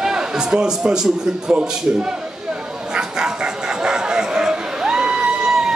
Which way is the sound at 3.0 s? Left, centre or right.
Centre.